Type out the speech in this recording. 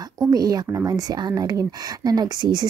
Umiiyak naman si Annalyn na nagsisi.